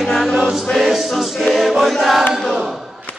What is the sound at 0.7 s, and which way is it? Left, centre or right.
Choir, centre.